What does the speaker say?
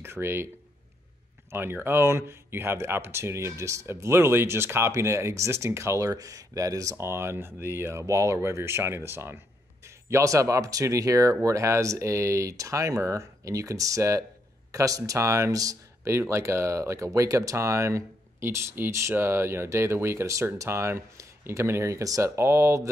Create on your own. You have the opportunity of literally just copying an existing color that is on the wall or wherever you're shining this on. You also have an opportunity here where it has a timer and you can set custom times, maybe like a wake up time each day of the week at a certain time. You can come in here, you can set all